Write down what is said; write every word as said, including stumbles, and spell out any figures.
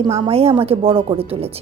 মামাই আমাকে বড় করে তুলেছে।